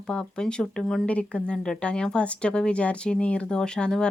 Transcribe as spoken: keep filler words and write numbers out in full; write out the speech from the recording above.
അപ്പം ചുട്ടും കൊണ്ടിരിക്കുന്നുണ്ട് കേട്ടോ. ഞാൻ ഫസ്റ്റൊക്കെ വിചാരിച്ചു ഈ നീർദോശ എന്ന്.